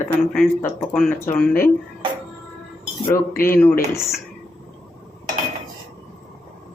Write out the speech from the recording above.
పెడతాను ఫ్రెండ్స్, తప్పకుండా చూడండి. Broccoli noodles.